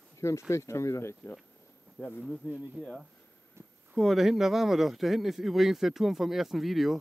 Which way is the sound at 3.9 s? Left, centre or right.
Centre.